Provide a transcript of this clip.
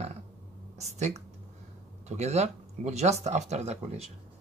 Stick together. Well, just after the collision.